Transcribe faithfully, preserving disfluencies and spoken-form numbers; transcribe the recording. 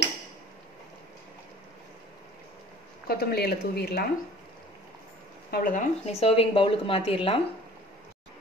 கொத்தமல்லி இலை தூவிடலாம். அவ்வளோதான். நீ சர்விங் பவுலுக்கு மாற்றிடலாம்.